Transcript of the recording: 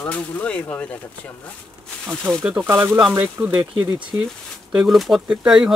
কালারগুলো এইভাবে দেখাচ্ছি আমরা। আচ্ছা ওকে, তো কালারগুলো আমরা একটু দেখিয়ে দিচ্ছি। তো এগুলো প্রত্যেকটাই।